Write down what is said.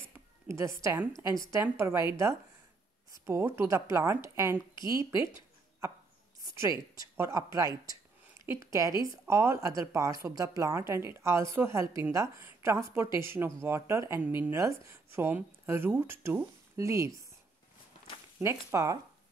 The stem, and stem provide the support to the plant and keep it up straight or upright. It carries all other parts of the plant and it also helps in the transportation of water and minerals from root to leaves. Next part.